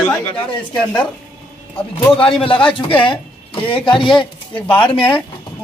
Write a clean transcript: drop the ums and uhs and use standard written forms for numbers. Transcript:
भाई जा रहे हैं इसके अंदर। अभी दो गाड़ी में लगा चुके हैं, ये एक गाड़ी है, एक बाहर में है।